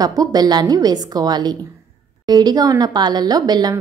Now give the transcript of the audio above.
Cup బెల్లాన్ని వేసుకోవాలి. వేడిగా ఉన్న పాలల్లో బెల్లం